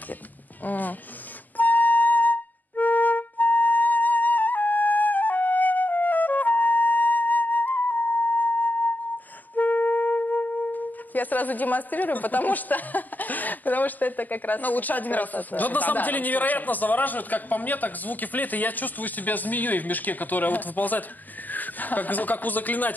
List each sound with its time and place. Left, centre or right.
0.7 s speech: left
1.6 s music: left
9.6 s speech: left